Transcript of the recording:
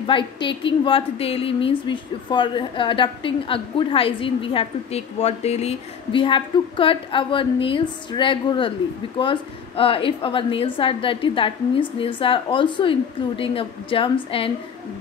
By taking bath daily means for adopting a good hygiene, we have to take bath daily. We have to cut our nails regularly, because if our nails are dirty, that means nails are also including germs and